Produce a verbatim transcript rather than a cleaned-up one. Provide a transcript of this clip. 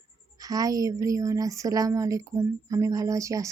Hi everyone, আসসালামু আলাইকুম। আমি ভালো আছি। আশা।